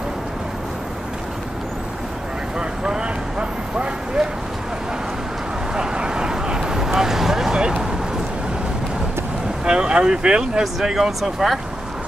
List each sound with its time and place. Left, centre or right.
2.8 s vehicle: centre
5.8 s vehicle: centre
9.7 s speech: centre
10.6 s speech: centre